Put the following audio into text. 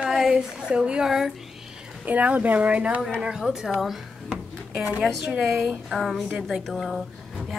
Guys, so we are in Alabama right now. We're in our hotel, and yesterday we did like the little, we had